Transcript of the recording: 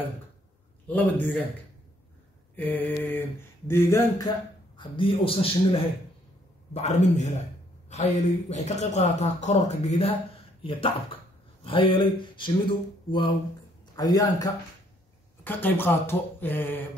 Aadamka. Laba, deegaanka. Deegaanka haddii uusan shinni lahayn, bacrimin ma helayo. Maxaa yeelay waxay ka qayb qaadataa kororka geedaha iyo tacabka. Maxaa yeelay shinnidu waa cayayaanka ka qayb qaato.